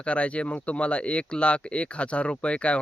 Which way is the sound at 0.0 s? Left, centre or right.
Left.